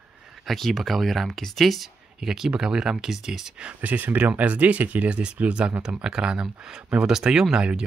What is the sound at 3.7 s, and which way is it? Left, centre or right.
Speech, right.